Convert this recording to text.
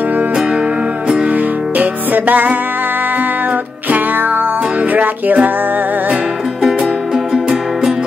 It's about Count Dracula.